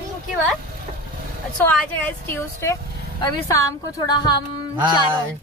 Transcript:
की बात। सो आज है गाइस ट्यूसडे। अभी शाम को थोड़ा हम चारों।